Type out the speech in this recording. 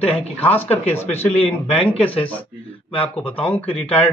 हैं कि खास करके specially in bank cases मैं आपको बताऊं कि रिटायर्ड।